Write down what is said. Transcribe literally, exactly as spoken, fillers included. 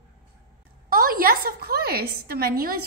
Oh, yes, of course. The menu is